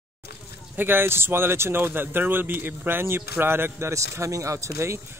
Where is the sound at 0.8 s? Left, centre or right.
Right.